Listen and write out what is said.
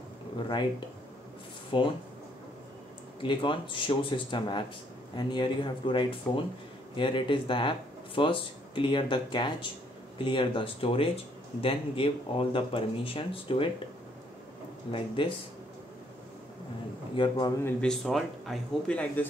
Write phone, click on show system apps, and here you have to write phone. Here it is the app. First clear the cache, clear the storage, then give all the permissions to it like this, and your problem will be solved. I hope you like this.